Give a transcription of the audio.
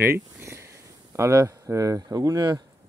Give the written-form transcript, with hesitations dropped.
Ale ogólnie.